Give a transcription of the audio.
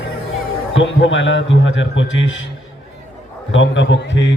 কুম্ভ মেলা 2025 গঙ্গাবক্ষে।